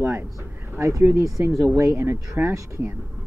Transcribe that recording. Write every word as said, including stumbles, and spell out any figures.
Lives. I threw these things away in a trash can.